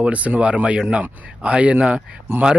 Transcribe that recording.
వారమై ఉన్నాం. ఆయన.